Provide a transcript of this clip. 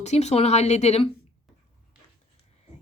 Sonra hallederim.